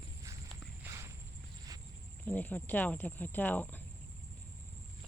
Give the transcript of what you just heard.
อันนี้ข้าวเจ้าจ้ะ ข้าวเจ้า